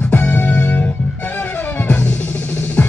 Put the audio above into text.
(no speech)